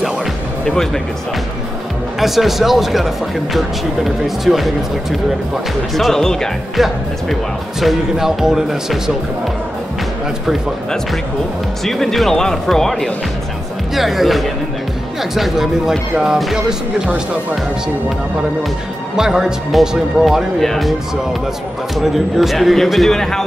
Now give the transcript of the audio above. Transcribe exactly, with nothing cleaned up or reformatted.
Stellar. They've always made good stuff. S S L's got a fucking dirt cheap interface too. I think it's like two, three hundred bucks for a I saw the little guy. Yeah. That's pretty wild. So you can now own an S S L component. That's pretty fucking cool. That's pretty cool. So you've been doing a lot of pro audio then, it sounds like. You're really Yeah, yeah, yeah. getting in there. Yeah, exactly. I mean, like, um, you know, there's some guitar stuff I, I've seen and whatnot, but I mean, like, my heart's mostly in pro audio, you know what I mean? So that's that's what I do. You're a studio yeah, you've been doing it how